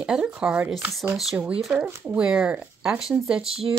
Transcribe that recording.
The other card is the Celestial Weaver, where actions that you